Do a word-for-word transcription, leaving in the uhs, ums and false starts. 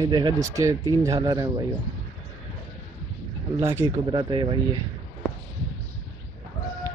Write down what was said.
देखा जिसके तीन झालर हैं भाई। अल्लाह की कुदरत है भाई ये।